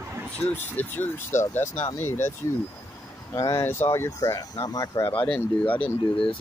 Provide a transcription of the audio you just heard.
It's your stuff. That's not me. That's you. All right, it's all your crap, not my crap. I didn't do this.